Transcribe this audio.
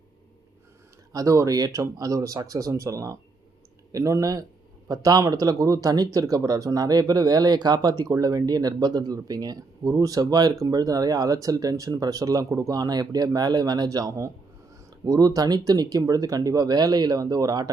அது ஒரு ஏற்றம், அது ஒரு சக்ஸஸ்ன்னு சொல்லலாம். இன்னொன்று, 10ஆம் இடத்துல குரு தனித்து இருக்க போகிறார். ஸோ நிறைய பேர் வேலையை காப்பாற்றி கொள்ள வேண்டிய நிர்பந்தத்தில் இருப்பீங்க. குரு செவ்வாய் இருக்கும் பொழுது நிறைய அலைச்சல், டென்ஷன், ப்ரெஷர்லாம் கொடுக்கும். ஆனால் எப்படியா மேலே மேனேஜ் ஆகும். குரு தனித்து நிற்கும் பொழுது கண்டிப்பாக வேலையில் வந்து ஒரு ஆட்ட.